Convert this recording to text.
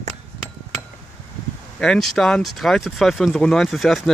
Endstand 3:2 für unsere U19 des ersten.